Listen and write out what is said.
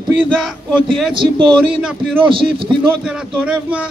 Ελπίδα ότι έτσι μπορεί να πληρώσει φθηνότερα το ρεύμα.